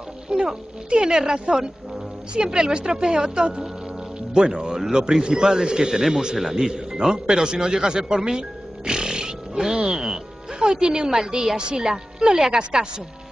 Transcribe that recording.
No, tiene razón. Siempre lo estropeo todo. Bueno, lo principal es que tenemos el anillo, ¿no? Pero si no llega a ser por mí. Hoy tiene un mal día, Sheila. No le hagas caso.